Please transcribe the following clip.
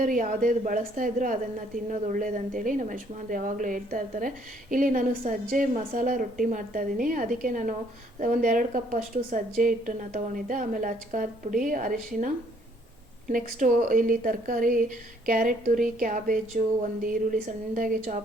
ಯಾವುದೇ ಬಳಸ್ತಾ ಇದ್ದರೂ ಅದನ್ನು ತಿನ್ನೋದು ಒಳ್ಳೇದಂತೇಳಿ ನಮ್ಮ ಯಜಮಾನ್ರು ಯಾವಾಗಲೂ ಹೇಳ್ತಾ ಇರ್ತಾರೆ. ಇಲ್ಲಿ ನಾನು ಸಜ್ಜೆ ಮಸಾಲ ರೊಟ್ಟಿ ಮಾಡ್ತಾಯಿದ್ದೀನಿ. ಅದಕ್ಕೆ ನಾನು ಒಂದೆರಡು ಕಪ್ಪಷ್ಟು ಸಜ್ಜೆ ಹಿಟ್ಟನ್ನು ತೊಗೊಂಡಿದ್ದೆ. ಆಮೇಲೆ ಅಚ್ಕಾರದ ಪುಡಿ, ಅರಿಶಿನ, ನೆಕ್ಸ್ಟು ಇಲ್ಲಿ ತರಕಾರಿ ಕ್ಯಾರೆಟ್ ತುರಿ, ಕ್ಯಾಬೇಜು, ಒಂದು ಈರುಳ್ಳಿ ಸಣ್ಣದಾಗಿ ಚಾಪ್.